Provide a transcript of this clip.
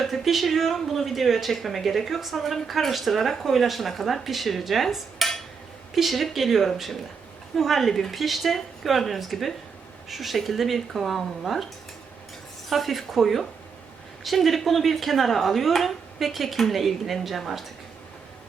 Pişiriyorum. Bunu videoya çekmeme gerek yok sanırım. Karıştırarak koyulaşana kadar pişireceğiz. Pişirip geliyorum şimdi. Muhallebim pişti. Gördüğünüz gibi şu şekilde bir kıvamı var. Hafif koyu. Şimdilik bunu bir kenara alıyorum ve kekimle ilgileneceğim artık.